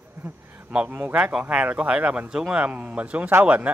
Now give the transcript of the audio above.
Một mua khác, còn hai là có thể là mình xuống 6 bình á.